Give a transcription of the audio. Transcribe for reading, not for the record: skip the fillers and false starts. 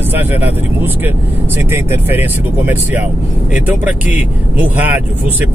Exagerada de música, sem ter interferência do comercial. Então, para que no rádio você